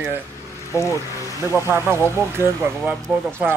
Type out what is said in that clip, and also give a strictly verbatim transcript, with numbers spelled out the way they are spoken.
บ่ฮู้นึกว่าผ่านมาหกโมงครึ่งก่อนก็ว่าบ่ต้องฟ้าว